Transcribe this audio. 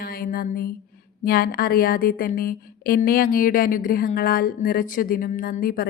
നന്ദി. ഞാൻ അറിയാതെ തന്നെ എന്നെ അങ്ങയുടെ അനുഗ്രഹങ്ങളാൽ നിറച്ചതിനും നന്ദി.